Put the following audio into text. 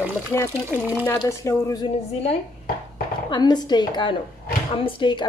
ምክንያቱም የምናበስለው ሩዙን እዚህ ላይ 5 ደቂቃ ነው። 5 ደቂቃ።